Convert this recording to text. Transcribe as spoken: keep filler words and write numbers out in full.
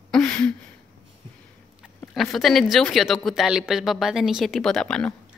Αυτό ήταν τζούφιο το κουτάλι, πες μπαμπά, δεν είχε τίποτα πάνω.